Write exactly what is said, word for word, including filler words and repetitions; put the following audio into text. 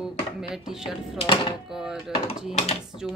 मैं T shirt, frock और jeans जो।